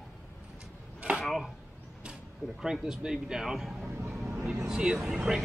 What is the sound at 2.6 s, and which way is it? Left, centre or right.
Speech, centre.